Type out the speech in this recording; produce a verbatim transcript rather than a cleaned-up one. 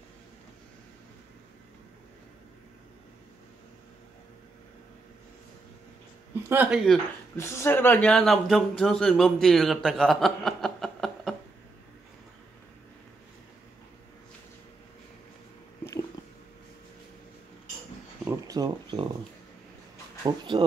이거 수색을 하냐? 나 정, 정선이 몸뚱이를 갖다가. 없어, 없어. 없어.